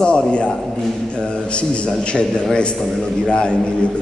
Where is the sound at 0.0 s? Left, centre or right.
Left.